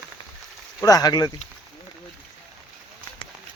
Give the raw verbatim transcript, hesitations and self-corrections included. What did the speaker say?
कुठं हागलं ती?